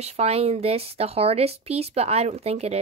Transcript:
Find this the hardest piece, but I don't think it is.